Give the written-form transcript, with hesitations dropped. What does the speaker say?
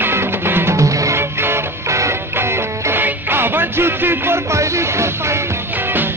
1, 2, 3, 4, 5, 4, 5.